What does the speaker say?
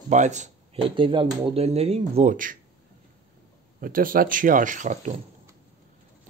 Բայց հետևյալ մոդելներին ոչ, որովհետև սա չի աշխատում։